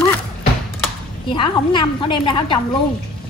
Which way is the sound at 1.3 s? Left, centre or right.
Centre.